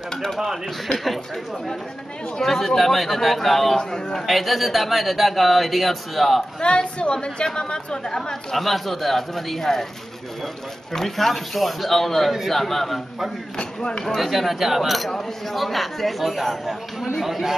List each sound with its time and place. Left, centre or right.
0.1 s speech: centre
4.3 s speech: centre
6.6 s a woman's voice: left
8.2 s speech: centre
15.0 s speech: centre